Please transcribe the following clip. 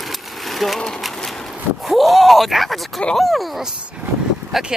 Go. Whoa, that was close. Okay.